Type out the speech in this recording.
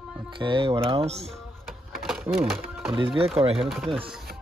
Okay, what else? Ooh, police vehicle right here. Look at this.